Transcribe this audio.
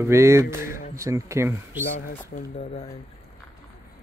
Ved Jin Kim. Bilal has.